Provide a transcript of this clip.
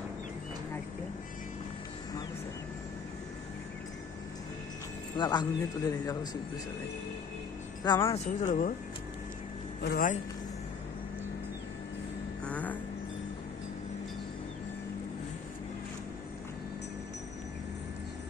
আজকে আমার কাছে আগুন দিয়ে তুলে নিয়ে যাবো। আমার ছবি তুলবো ওর ভাই। হ্যাঁ।